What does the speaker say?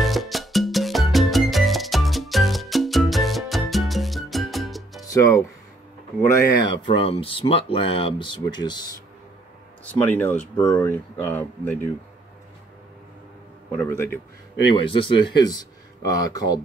So, what I have from Smut Labs, which is Smuttynose Brewery, they do whatever they do. Anyways, this is called